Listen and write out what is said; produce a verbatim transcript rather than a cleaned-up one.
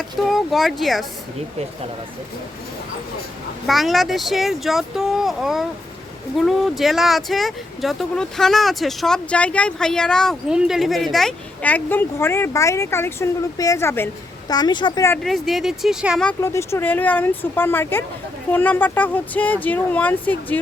এত gorgeous. Deep paste colour আছে। বাংলাদেশের যত ও, গুলো জেলা আছে, যতগুলো থানা আছে, সব জায়গায় ভাইয়ারা হোম ডেলিভারি দেয়। একদম ঘরের বাইরে কালেকশনগুলো পেয়ে যাবেন। তো আমি শপের অ্যাড্রেস দিয়ে দিচ্ছি, শ্যামা cloth store, railway Alamin super market. Phone নাম্বারটা হচ্ছে zero one six zero.